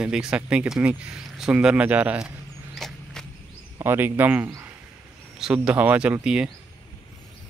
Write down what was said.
देख सकते हैं कितनी सुंदर नज़ारा है और एकदम शुद्ध हवा चलती है।